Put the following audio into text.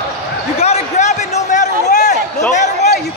You gotta grab it no matter what. No matter what. You